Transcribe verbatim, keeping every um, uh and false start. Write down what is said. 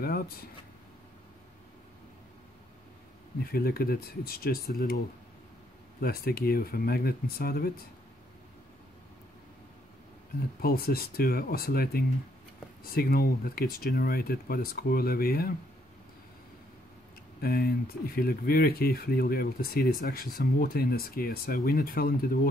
Out. If you look at it, it's just a little plastic gear with a magnet inside of it, and it pulses to an oscillating signal that gets generated by this coil over here. And if you look very carefully, you'll be able to see there's actually some water in this gear. So when it fell into the water,